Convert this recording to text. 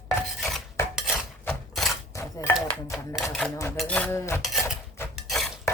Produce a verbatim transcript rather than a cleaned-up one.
แซ่บๆกันกันเด้อค่ะพี่น้องเด้อ